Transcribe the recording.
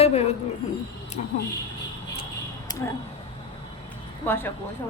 কুয়াশা কুয়াশা।